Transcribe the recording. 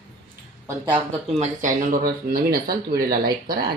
पण त्या अगोदर तुम्ही माझ्या चॅनलवर नवीन असाल तर व्हिडिओला लाईक करा.